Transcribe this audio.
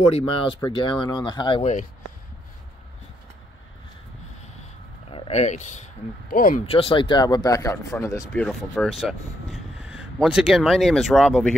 40 miles per gallon on the highway. All right, and boom, just like that, we're back out in front of this beautiful Versa. Once again, my name is Rob over here.